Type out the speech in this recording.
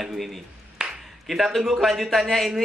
Lagu ini. Kita tunggu kelanjutannya ini.